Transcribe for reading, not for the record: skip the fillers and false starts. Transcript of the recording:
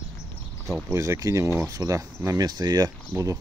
Толпой закинем его сюда на место, и я буду.